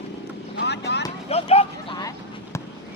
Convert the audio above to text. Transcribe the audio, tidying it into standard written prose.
ยกยก